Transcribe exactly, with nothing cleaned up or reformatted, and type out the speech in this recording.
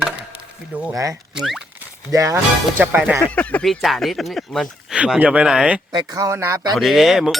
พี่ดู ไหน นี่ เดี๋ยวมึงจะไปไหน พี่จ่านิดนี่มัน มึงอย่าไปไหน ไปเข้าน้ำแป๊บ เอาดีๆมึง